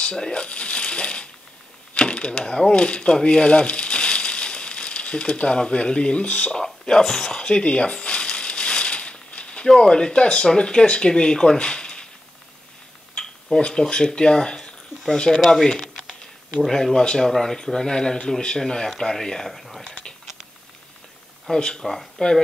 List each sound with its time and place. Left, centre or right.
0.0 s speech: centre
0.3 s speech: left
2.0 s typewriter: left
2.7 s speech: left
7.3 s crumpling: left
9.7 s speech: centre
13.7 s speech: centre
15.4 s speech: centre
21.5 s speech: centre